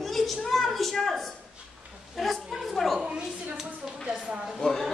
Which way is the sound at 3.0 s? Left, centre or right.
Centre.